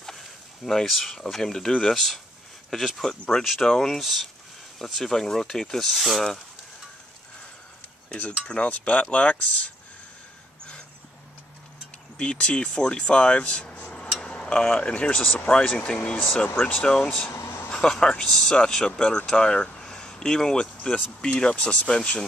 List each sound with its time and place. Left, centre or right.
0.8 s speech: centre
2.0 s speech: centre
4.0 s speech: centre
8.5 s speech: left
12.2 s speech: left
14.2 s tick-tock: centre
14.8 s speech: left
16.9 s speech: centre
17.3 s a sound: left
17.6 s a sound: centre
17.9 s speech: centre